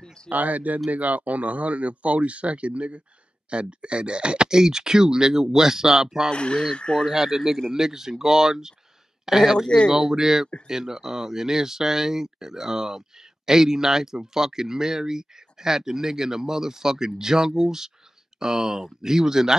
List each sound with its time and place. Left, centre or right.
0.0 s a sound: centre
0.3 s speech: right; by 6.3 s centre
6.3 s speech: left
7.1 s speech: centre